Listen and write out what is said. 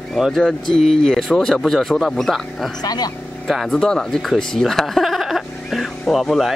我这鲫鱼也说小不小，说大不大啊。3两。杆子断了就可惜了，划不来。